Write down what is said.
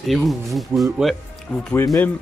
Et vous pouvez même